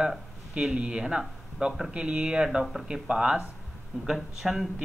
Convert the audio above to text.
के लिए, है ना, डॉक्टर के लिए या डॉक्टर के पास। गच्छन्त्य।